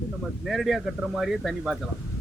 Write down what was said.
நம்ம நேரடியாக கட்டுற மாதிரியே தண்ணி பாய்ச்சலாம்.